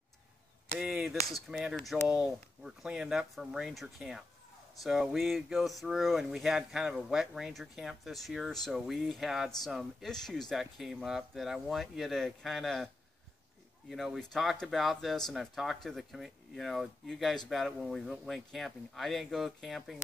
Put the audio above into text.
Hey, this is Commander Joel. We're cleaning up from Ranger Camp. So we go through and we had kind of a wet Ranger Camp this year, so we had some issues that came up that I want you to kind of, you know, we've talked about this and I've talked to the, you know, you guys about it when we went camping. I didn't go camping.